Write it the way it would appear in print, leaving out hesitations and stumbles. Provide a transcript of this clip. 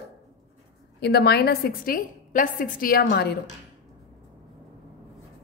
இந்த -60 +60 மாறிடும்.